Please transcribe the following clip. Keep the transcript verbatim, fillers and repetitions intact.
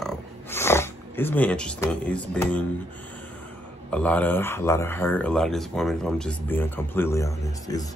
It's been interesting. It's been a lot of a lot of hurt, a lot of disappointment, if I'm just being completely honest. It's